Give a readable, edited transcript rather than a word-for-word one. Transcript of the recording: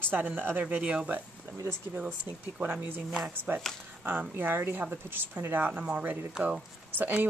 That in the other video, but let me just give you a little sneak peek what I'm using next. But yeah, I already have the pictures printed out and I'm all ready to go. So anyway.